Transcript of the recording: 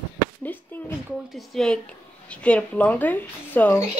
This thing is going to stay straight up longer, so.